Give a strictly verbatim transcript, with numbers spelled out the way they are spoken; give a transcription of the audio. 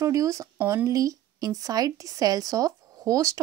Produce only inside the cells of host.